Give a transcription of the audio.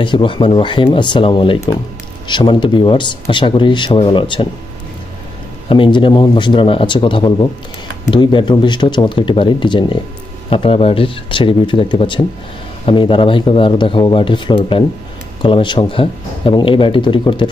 রহমান রহিম। আসসালামু আলাইকুম সম্মানিত ভিউয়ার্স, আশা করি সবাই ভালো আছেন। আমি ইঞ্জিনিয়ার মোহাম্মদ মাসুদ রানা আজকে কথা বলবো দুই বেডরুম বিশিষ্ট চমৎকার একটি বাড়ির ডিজাইন নিয়ে। আপনারা বাড়িটির 3D beauty দেখতে পাচ্ছেন। আমি ধারাবাহিকভাবে আরও দেখাবো বাড়িটির ফ্লোর প্ল্যান, কলামের সংখ্যা এবং এই বাড়িটি তৈরি করতে।